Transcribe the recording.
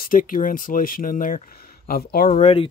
Stick your insulation in there. I've already